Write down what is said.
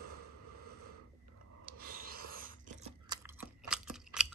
(no speech)